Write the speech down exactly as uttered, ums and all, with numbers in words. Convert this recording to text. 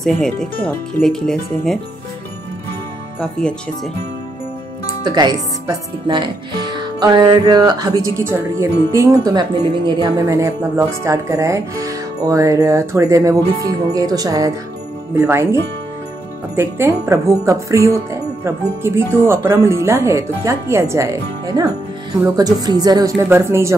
से है, देख रहे हो आप, खिले खिले से हैं काफ़ी अच्छे से। तो गाइस बस इतना है। और हबी जी की चल रही है मीटिंग, तो मैं अपने लिविंग एरिया में मैंने अपना व्लॉग स्टार्ट करा है और थोड़ी देर में वो भी फ्री होंगे तो शायद मिलवाएंगे। अब देखते हैं प्रभु कब फ्री होते हैं। प्रभु की भी तो अपरम लीला है, तो क्या किया जाए, है ना। हम लोग का जो फ्रीजर है उसमें बर्फ नहीं जमा।